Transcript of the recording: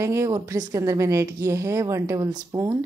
और फिर इसके अंदर मैंने ऐड किया है 1 टेबल स्पून।